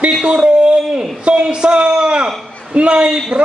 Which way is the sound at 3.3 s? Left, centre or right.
Right.